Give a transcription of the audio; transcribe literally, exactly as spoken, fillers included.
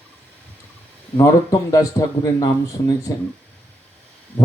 নরোত্তম দাস ঠাকুরের নাম শুনেছেন।